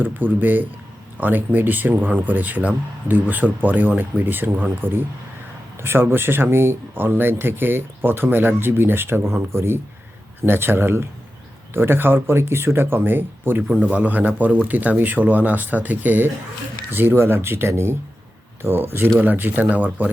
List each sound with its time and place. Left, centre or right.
0.0 s speech: right
13.6 s speech: centre